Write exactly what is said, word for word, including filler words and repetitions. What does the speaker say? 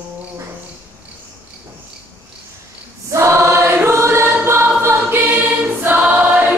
Zai ru Lalpa fakin zai.